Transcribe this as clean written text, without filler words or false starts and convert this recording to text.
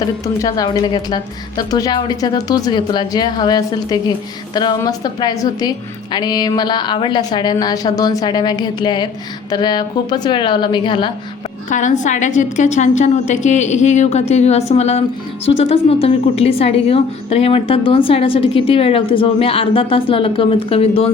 तरी तुमच्याच आवडीने घेतलात. तर तुझ्या आवडीच्या तर तूच घे, तुला जे हवे असेल ते घे. तर मस्त प्राईज होती आणि मला आवडल्या साड्यांना. अशा दोन साड्या मी घेतल्या आहेत. तर खूपच वेळ लावला मी घ्यायला, कारण साड्या जितक्या छान छान होत्या की ही घेऊ का ते घेऊ असं मला सुचतच नव्हतं मी कुठली साडी घेऊ. तर हे म्हणतात दोन साड्यासाठी किती वेळ लागतो, जो मी अर्धा तास लावला कमीत कमी दोन.